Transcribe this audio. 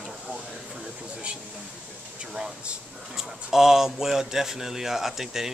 Important for your position than Jerron's defense? Well, definitely. I think that.